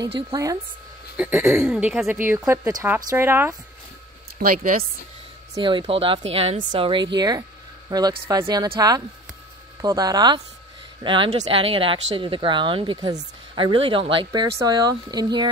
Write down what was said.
Honeydew plants, because if you clip the tops right off like this, see how we pulled off the ends? So right here where it looks fuzzy on the top, pull that off. And I'm just adding it actually to the ground because I really don't like bare soil in here.